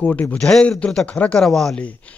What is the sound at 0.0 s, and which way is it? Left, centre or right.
A man's voice, centre.